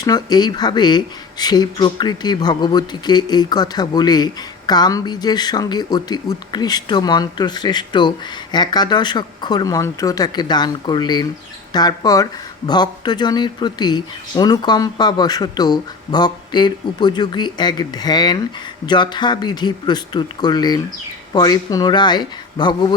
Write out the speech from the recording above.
এইভাবে সেই প্রকৃতি ভগবতীকে এই কথা বলে কামবীজের সঙ্গে অতি উৎকৃষ্ট মন্ত্রশ্রেষ্ঠ একাদশ অক্ষর মন্ত্র তাকে দান করলেন। তারপর ভক্তজনের প্রতি অনুকম্পাবশত ভক্তের উপযোগী এক ধ্যান যথাবিধি প্রস্তুত করলেন। পরে পুনরায় ভগবতী।